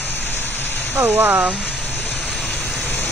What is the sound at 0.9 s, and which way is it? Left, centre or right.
Speech, right.